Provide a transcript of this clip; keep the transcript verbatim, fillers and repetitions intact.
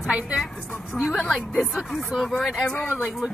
Tight there. You went like this fucking slow, bro, and everyone was like looking.